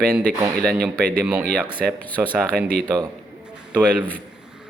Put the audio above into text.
Depende kung ilan yung pwede mong i-accept. So sa akin dito, 12.